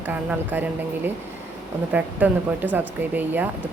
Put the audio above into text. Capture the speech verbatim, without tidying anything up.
കാണുന്ന ആൾക്കാരുണ്ടെങ്കിൽ ഒന്ന് പെട്ടെന്ന് പോയിട്ട് സബ്സ്ക്രൈബ് ചെയ്യുക.